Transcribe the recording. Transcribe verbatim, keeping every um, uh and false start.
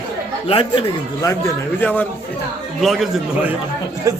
Live দেয় না কিন্তু, লাইভ দেয় না, ওই যে আমার ব্লগের জন্য।